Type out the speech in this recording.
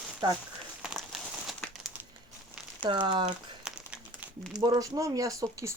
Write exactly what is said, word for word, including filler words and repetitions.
Так. Так. Борошно, м'ясо, кісточки.